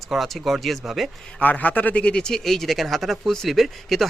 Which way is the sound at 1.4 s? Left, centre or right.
Left.